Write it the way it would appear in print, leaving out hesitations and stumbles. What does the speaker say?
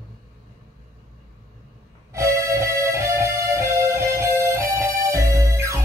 (no speech)